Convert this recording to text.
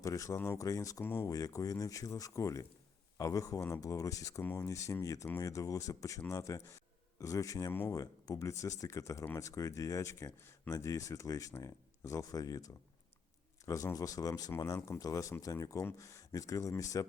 Перейшла на українську мову, якої не вчила в школі, а вихована була в російськомовній сім'ї, тому їй довелося починати з вивчення мови публіцистики та громадської діячки Надії Світличної з алфавіту. Разом з Василем Симоненком та Лесем Танюком відкрила місця.